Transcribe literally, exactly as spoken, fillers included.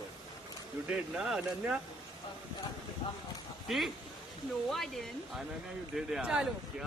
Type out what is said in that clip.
You did na, Ananya? See? No, I didn't. Ananya, you did, yeah. Chalo.